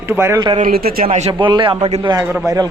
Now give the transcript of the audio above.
একটু ভাইরাল টাইরাল নিতে চান, আইসা বললে আমরা কিন্তু হ্যাঁ করে ভাইরাল।